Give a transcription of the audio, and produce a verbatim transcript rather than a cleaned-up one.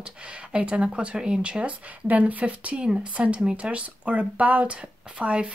eight and a quarter inches, then fifteen centimeters or about five.